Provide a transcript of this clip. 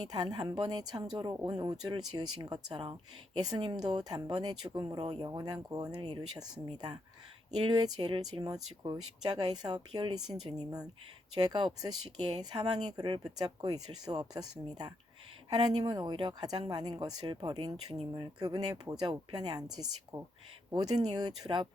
단 한 번의 창조로 온 우주를 지으신 것처럼 예수님도 단번의 죽음으로 영원한 구원을 이루셨습니다. 인류의 죄를 짊어지고 십자가에서 피 흘리신 주님은 죄가 없으시기에 사망이 그를 붙잡고 있을 수 없었습니다. 하나님은 오히려 가장 많은 것을 버린 주님을 그분의 보좌 우편에 앉히시고 모든 이의 주라.